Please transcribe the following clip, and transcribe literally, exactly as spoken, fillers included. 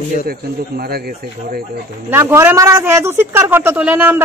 একজন লোক মারা গেছে ঘরে? না, ঘরে মারা গেছে, হ্যাঁ, চিৎকার করতো তোলে না আমরা।